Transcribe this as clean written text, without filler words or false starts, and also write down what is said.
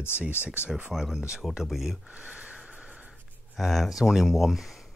ZC605 underscore W. It's all in one.